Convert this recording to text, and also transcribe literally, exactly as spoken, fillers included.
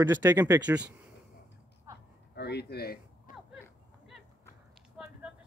We're just taking pictures. How are you today? Oh, good. I'm good. Just wanted to know if